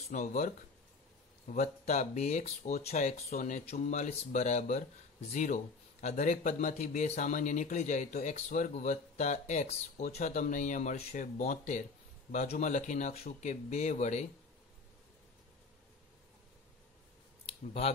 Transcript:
નો વર્ગ વત્તા 2x ઓછા 144 બરાબર 0. આ દરેક પદમાંથી બે સામાન્ય નીકળી જાય તો એક્સ વર્ગ વત્તા એક્સ ઓછા તમને અહીંયા મળશે 72. બાજુમાં લખી નાખશું કે બે વડે ભાગ.